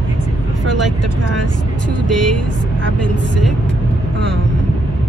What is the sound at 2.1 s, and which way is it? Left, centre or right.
Speech, centre.